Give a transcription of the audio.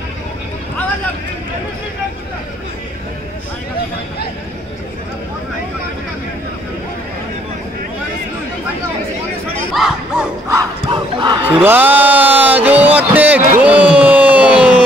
Suraj, what a goal!